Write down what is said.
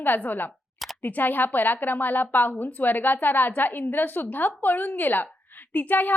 गाजवला. तिच्या ह्या पराक्रमाला पाहून स्वर्गाचा राजा इंद्र सुद्धा पळून गेला. तिच्या ह्या